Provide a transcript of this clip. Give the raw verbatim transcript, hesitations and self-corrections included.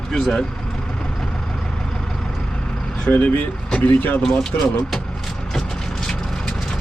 Güzel. Şöyle bir, bir iki adım attıralım.